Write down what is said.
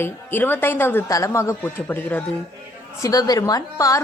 25வது தலமாக போற்றப்படுகிறது. சிவபெருமான்.